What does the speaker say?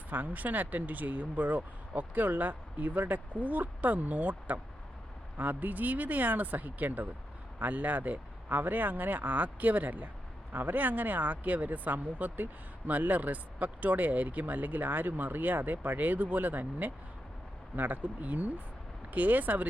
Function attend ചെയ്യുമ്പോഴോ ഒക്കെയുള്ള ഇവരുടെ കൂർത്ത നോട്ടം അതിജീവിതയാണ് സഹിക്കേണ്ടത്, അല്ലാതെ അവരെ അങ്ങനെ ആക്കിയവരല്ല. അവരെ അങ്ങനെ ആക്കിയവർ സമൂഹത്തിൽ നല്ല റെസ്പെക്റ്റോടെ ആയിരിക്കും, അല്ലെങ്കിൽ ആരും അറിയാതെ പഴയതുപോലെ തന്നെ നടക്കും. In case our.